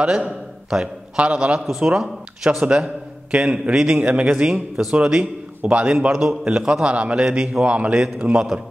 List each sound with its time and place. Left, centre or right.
0.0 s a man's voice: centre
0.7 s a man's voice: centre
1.1 s a man's voice: right
2.6 s a man's voice: right